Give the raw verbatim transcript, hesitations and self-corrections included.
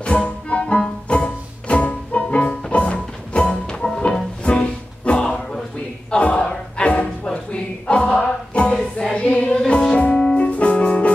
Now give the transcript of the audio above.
We are what we are, and what we are is an illusion.